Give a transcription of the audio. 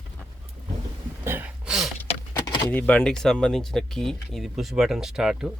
ఇది బండికి సంబంధించిన కీ. ఇది push button start.